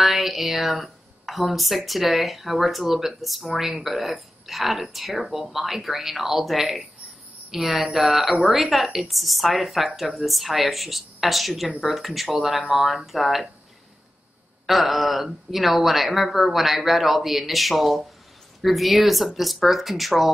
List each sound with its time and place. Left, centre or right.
0.0 s speech: centre
12.5 s speech: right
12.8 s speech: centre
14.7 s speech: centre